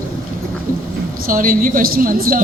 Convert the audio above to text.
Sorry, എനിക്ക് question മനസ്സിലാവും.